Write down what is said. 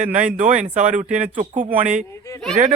નહીં ધોઈને સવારે ઉઠીને ચોખ્ખું પાણી રેડ.